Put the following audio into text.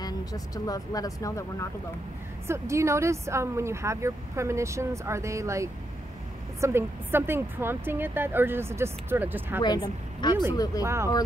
And just to let us know that we're not alone. So do you notice when you have your premonitions, are they like something prompting it, that, or just sort of just happens? Random. Really? Absolutely. Wow. Or